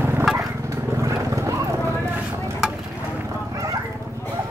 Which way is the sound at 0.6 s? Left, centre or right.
Right.